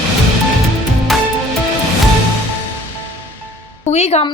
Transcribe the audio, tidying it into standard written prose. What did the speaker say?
કુઈ ગામ.